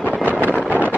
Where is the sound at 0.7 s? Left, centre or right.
Right.